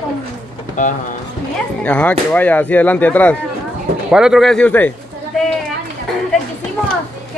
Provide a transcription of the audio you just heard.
Ajá. Ajá, que vaya así adelante y atrás. ¿Cuál otro que decía usted? De que hicimos.